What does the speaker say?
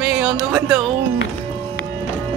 Me on the window.